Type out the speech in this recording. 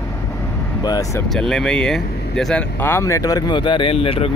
बस सब चलने में ही है, जैसा आम नेटवर्क में होता है, रेल नेटवर्क।